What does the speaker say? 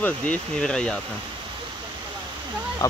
Здесь невероятно. А